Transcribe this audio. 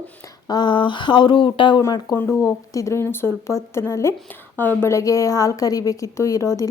ಅವರು ಊಟ ಮಾಡಿಕೊಂಡು ಹೋಗ್ತಿದ್ರು. ಇನ್ನು ಸ್ವಲ್ಪ ಹೊತ್ತಿನಲ್ಲಿ ಬೆಳಗ್ಗೆ ಹಾಲು ಕರಿಬೇಕಿತ್ತು, ಇರೋದಿಲ್ಲ.